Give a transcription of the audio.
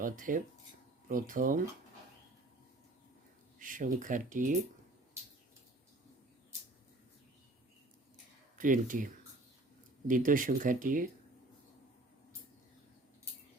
অতএব প্রথম সংখ্যাটি 20, দ্বিতীয় সংখ্যাটি।